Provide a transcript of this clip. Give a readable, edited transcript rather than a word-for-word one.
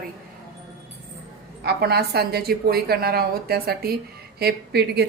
आपण आज सांज्याची पोळी करणार आहोत, त्यासाठी हे पीठ घेतलं.